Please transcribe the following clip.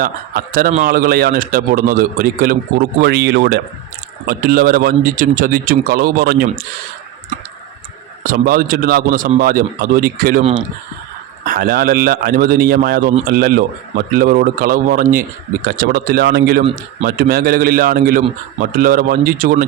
അത്തരം ആളുകളെയാണ് ഇഷ്ടപ്പെടുന്നത്. ഒരിക്കലും കുറുക്കു വഴിയിലൂടെ മറ്റുള്ളവരെ വഞ്ചിച്ചും ചതിച്ചും കളവ് പറഞ്ഞും സമ്പാദിച്ചിട്ടുണ്ടാക്കുന്ന സമ്പാദ്യം അതൊരിക്കലും ഹലാലല്ല, അനുവദനീയമായതൊന്നല്ലല്ലോ. മറ്റുള്ളവരോട് കളവ് പറഞ്ഞ് കച്ചവടത്തിലാണെങ്കിലും മറ്റു മേഖലകളിലാണെങ്കിലും മറ്റുള്ളവരെ വഞ്ചിച്ചുകൊണ്ടും.